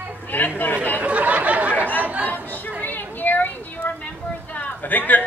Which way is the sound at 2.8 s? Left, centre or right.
Left.